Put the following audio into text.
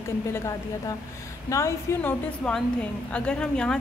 Icon पे लगा दिया था। Now if you notice one thing, अगर हम यहाँ